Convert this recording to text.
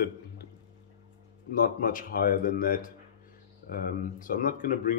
Not much higher than that. So I'm not going to bring